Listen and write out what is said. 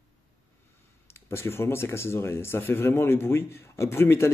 Parce que franchement, ça casse les oreilles. Ça fait vraiment le bruit, un bruit métallique.